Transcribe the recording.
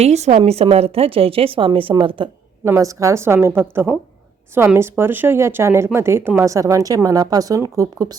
श्री स्वामी समर्थ, जय जय स्वामी समर्थ. नमस्कार स्वामी भक्त हो, स्वामी स्पर्श या चॅनेलमध्ये तुम्हा सर्वांचे मनापासून खूप खूप.